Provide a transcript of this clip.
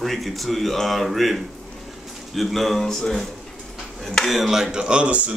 Freaky to you already. You know what I'm saying? And then like the other